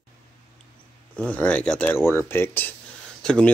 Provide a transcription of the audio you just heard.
All right, got that order picked. Took me